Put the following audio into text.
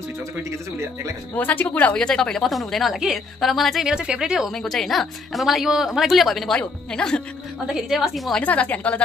भित्र चाहिँ 20 केजी चाहिँ उसले एक्लै खाइसक्यो। हो, साँच्चीको कुरा हो यो चाहिँ, तपाईँहरूले बताउनु हुँदैन होला कि, तर मलाई चाहिँ मेरो चाहिँ फेभरेटै हो म्याङ्गो चाहिँ होइन। अब मलाई यो मलाई गुलियो भयो भने भयो होइन। अन्तखेरि चाहिँ अस्ति म होइन साँझ अस्ति हामी तल।